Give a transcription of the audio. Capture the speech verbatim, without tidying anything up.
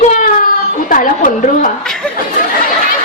ว่า อุยตายแล้วฝนรั่ว